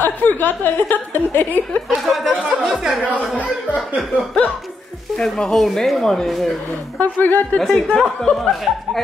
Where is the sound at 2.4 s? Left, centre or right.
Centre.